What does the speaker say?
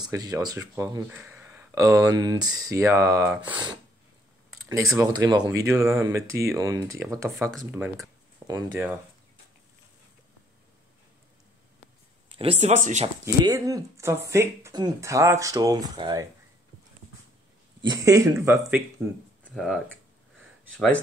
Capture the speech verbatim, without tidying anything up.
Richtig ausgesprochen. Und ja, nächste Woche drehen wir auch ein Video mit die und ja, what the fuck ist mit meinem K und ja. Wisst ihr was? Ich habe jeden verfickten Tag sturmfrei. Jeden verfickten Tag. Ich weiß.